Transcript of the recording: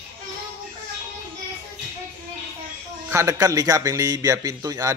Kak dekat li ka ping li biar pintu.